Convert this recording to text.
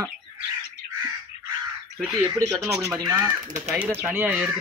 பெட்டி எப்படி கட்டணும் அப்படின்னு பார்த்தீங்கன்னா, இந்த கயிறை தனியாக எடுத்து.